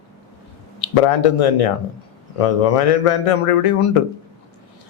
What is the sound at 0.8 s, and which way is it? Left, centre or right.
A man's voice, left.